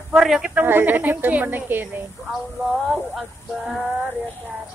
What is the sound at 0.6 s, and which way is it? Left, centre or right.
A woman's voice, right.